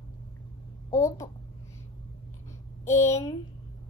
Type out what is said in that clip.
Op in.